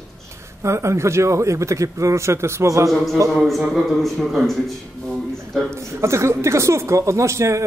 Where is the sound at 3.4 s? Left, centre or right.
Centre.